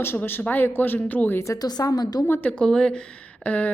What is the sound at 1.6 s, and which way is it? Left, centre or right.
Speech, left.